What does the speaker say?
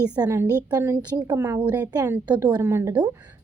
తీసానండి. ఇక్కడ నుంచి ఇంకా మా ఊరైతే ఎంతో దూరం ఉండదు.